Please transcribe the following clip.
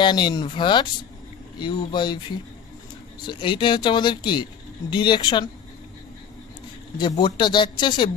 Tan inverse u by v. So এইটাই হচ্ছে আমাদের কি ডিরেকশন, যে বোটটা যাচ্ছে সেই।